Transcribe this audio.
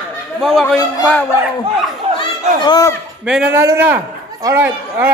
Mawa ko yung mawa ko. Oh, may nanalo na. Alright.